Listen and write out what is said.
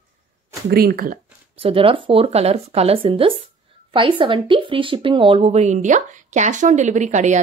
Green color. So there are four colors in this. 570, free shipping all over India. Cash on delivery கிடையாது.